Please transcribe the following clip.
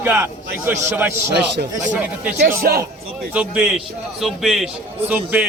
2100, 2200, 2300, 24, 24, 24।